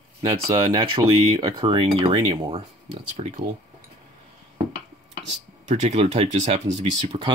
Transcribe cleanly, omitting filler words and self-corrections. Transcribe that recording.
That's naturally occurring uranium ore. That's pretty cool. This particular type just happens to be super